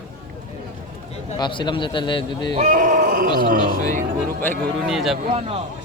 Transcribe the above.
ভাবছিলাম যে তাহলে যদি পছন্দসই গরু পাই গরু নিয়ে যাব।